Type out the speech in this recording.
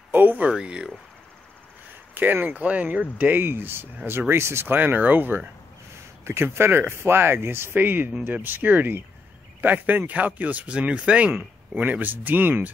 Over you. Cannon Klan, your days as a racist clan are over. The Confederate flag has faded into obscurity. Back then, calculus was a new thing when it was deemed.